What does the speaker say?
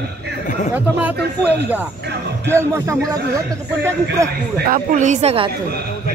Eu tô matando com ele já. Que ele mostra a mulher dos outros, depois pega um frescura. A polícia, gato.